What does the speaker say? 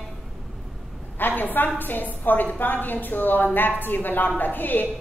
Eigenfunctions corresponding to negative lambda k.